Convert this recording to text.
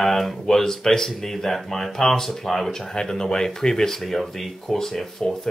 was basically that my power supply, which I had in the way previously of the Corsair